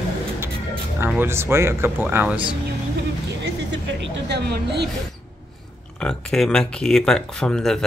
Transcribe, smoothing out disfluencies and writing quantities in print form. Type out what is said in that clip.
And we'll just wait a couple hours. Okay, Mackie, back from the